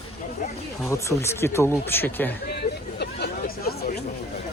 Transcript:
Гуцульські тулупчики.